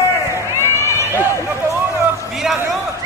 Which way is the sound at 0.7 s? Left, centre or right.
Left.